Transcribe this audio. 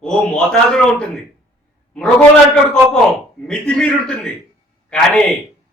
ఓ మోతాదులో ఉంటుంది. మృగం లాంటి కోపం మితిమీరి ఉంటుంది. కానీ